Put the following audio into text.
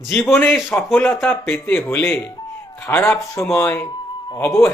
জীবনে সফলতা পেতে হলে খারাপ সময়।